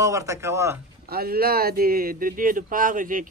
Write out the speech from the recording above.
ورته کوه. الله دې د دې په هغه ځای.